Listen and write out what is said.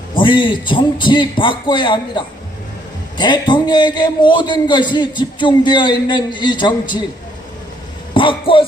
우리 정치 바꿔야 합니다. 대통령에게 모든 것이 집중되어 있는 이 정치 바꿔.